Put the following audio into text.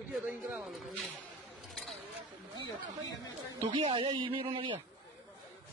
Tuquía, allá y mira una vía.